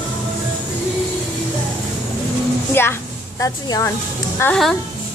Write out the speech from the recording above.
Yeah, that's a yawn. Uh-huh.